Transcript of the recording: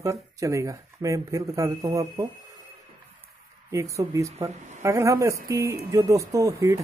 पर चलेगा। मैं फिर दिखा देता हूँ आपको 120 पर। अगर हम इसकी जो दोस्तों हीट।